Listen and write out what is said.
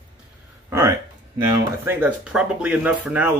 All right, now I think that's probably enough for now.